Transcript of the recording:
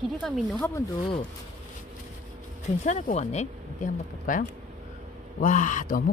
길이감 있는 화분도 괜찮을 것 같네. 어디 한번 볼까요? 와, 너무.